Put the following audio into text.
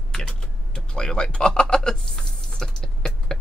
Get to play like boss.